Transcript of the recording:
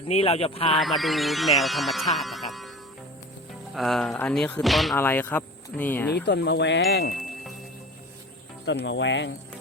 นี่เราจะพามาดูแนวธรรมชาตินะครับ อันนี้คือต้นอะไรครับเนี่ย นี้ต้นมะแวง ต้นมะแวง